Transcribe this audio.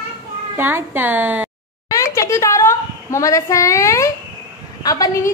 टाटा। चड्डी उतारो मोहम्मद हसन, अपन।